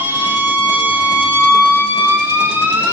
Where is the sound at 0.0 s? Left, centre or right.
Right.